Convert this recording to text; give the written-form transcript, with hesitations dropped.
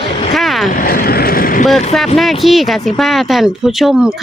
ค่ะ เบิกทรัพย์นาคีกะสิพาท่านผู้ชม